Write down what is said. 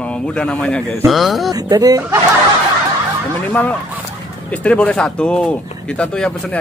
Mama muda namanya guys. Jadi ya minimal istri boleh satu. Kita tuh ya pesennya.